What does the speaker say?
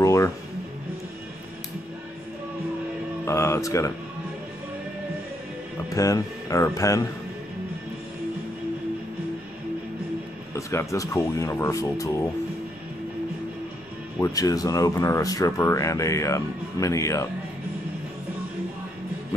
Ruler. It's got a pin or a pen. It's got this cool universal tool, which is an opener, a stripper, and a mini